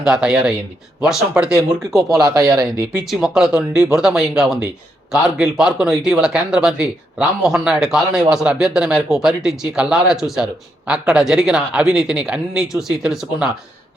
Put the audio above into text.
తయారైంది. వర్షం పడితే మురికి కోపంలా తయారైంది. పిచ్చి మొక్కలతో నుండి బురదమయంగా ఉంది. కార్గిల్ పార్కును ఇటీవల కేంద్ర మంత్రి రామ్మోహన్ నాయుడు కాలనీ వాసుల అభ్యర్థన మేరకు పర్యటించి కల్లారా చూశారు. అక్కడ జరిగిన అవినీతిని అన్నీ చూసి తెలుసుకున్న.